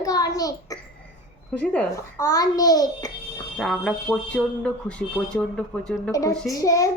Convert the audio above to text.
অনেক খুশি তো? অনেক। তা আমরা প্রচণ্ড খুশি, প্রচণ্ড প্রচণ্ড এটা খুশি। হচ্ছে।